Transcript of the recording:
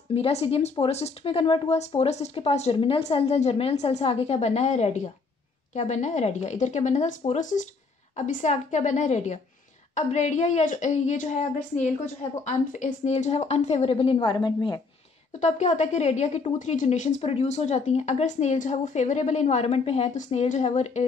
Miracidium sporocyst में convert हुआ, sporocyst के पास जर्मिनल सेल्स हैं, जर्मिनल सेल से आगे क्या बनना है, रेडिया। क्या बनना है, रेडिया। इधर क्या बनना था, स्पोरोसिस्ट, अब इससे आगे क्या बनना है, रेडिया। अब रेडिया ये जो है अगर स्नेल को जो है वो स्नेल जो है वो अनफेवरेबल इन्वायरमेंट में है तो तब क्या होता है कि रेडिया की 2-3 जनरेशन प्रोड्यूस हो जाती हैं। अगर स्नेल जो है वो फेवरेबल इन्वायरमेंट में है तो स्नेल जो है वो